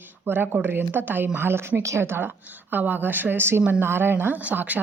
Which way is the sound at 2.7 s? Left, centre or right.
Right.